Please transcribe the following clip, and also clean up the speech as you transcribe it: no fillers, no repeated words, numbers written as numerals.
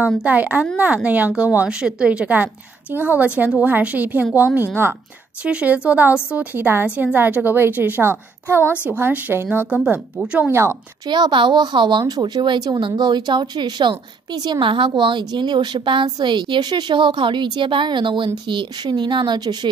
戴安娜那样跟王室对着干，今后的前途还是一片光明啊。其实做到苏提达现在这个位置上，泰王喜欢谁呢？根本不重要，只要把握好王储之位，就能够一招制胜。毕竟马哈国王已经68岁，也是时候考虑接班人的问题。诗妮娜呢，只是。